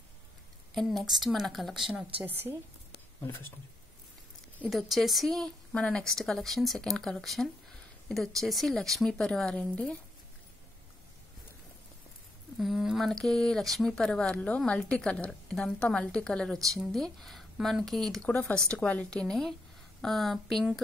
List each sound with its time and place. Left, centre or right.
0.7 s speech: centre
2.2 s a woman's voice: right
3.2 s speech: left
4.6 s speech: centre
12.5 s a woman's voice: centre